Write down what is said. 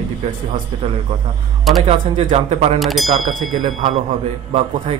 DPRC হসপিটালের কথা। অনেকে আছেন যে জানতে পারেন না যে কার কাছে গেলে ভালো হবে বা কোথায়।